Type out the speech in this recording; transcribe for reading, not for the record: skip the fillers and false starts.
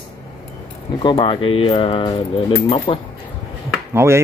Nó có ba cây đinh móc á. Ngộ vậy.